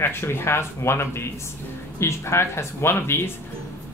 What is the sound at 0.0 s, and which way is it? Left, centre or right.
A woman's voice, left.